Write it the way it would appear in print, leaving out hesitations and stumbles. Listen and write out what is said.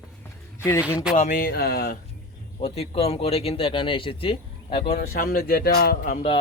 সিঁড়ি কিন্তু আমি অতিক্রম করে কিন্তু এখানে এসেছি। এখন সামনে যেটা আমরা